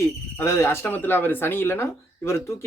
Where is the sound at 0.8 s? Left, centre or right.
Left.